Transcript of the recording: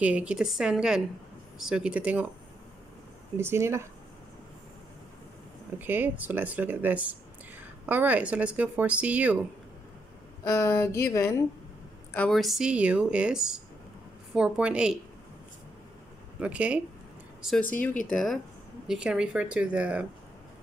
Okay, kita send kan. So kita tengok di sinilah. Okay, so let's look at this. Alright, so let's go for Cu. Given our Cu is 4.8. Okay, so Cu kita, you can refer to the